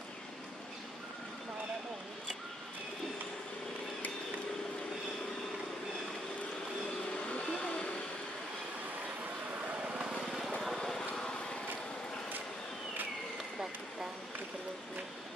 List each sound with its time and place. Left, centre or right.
7.3 s vehicle: left
9.8 s vehicle: right
10.1 s vehicle: centre
11.1 s a sound: centre